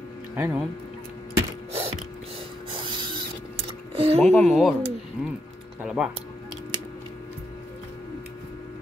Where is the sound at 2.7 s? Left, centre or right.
Centre.